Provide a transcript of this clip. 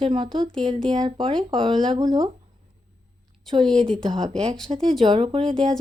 মতো তেল দেওয়ার পরে করলাগুলো ছড়িয়ে দিতে হবে। একসাথে জড়ো করে দেওয়া।